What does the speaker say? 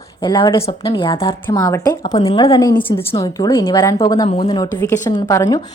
എല്ലാവരുടെയും സ്വപ്നം യാഥാർത്ഥ്യമാവട്ടെ. അപ്പോൾ നിങ്ങൾ തന്നെ ഇനി ചിന്തിച്ച് നോക്കിക്കോളൂ. ഇനി വരാൻ പോകുന്ന 3 നോട്ടിഫിക്കേഷൻ പറഞ്ഞു.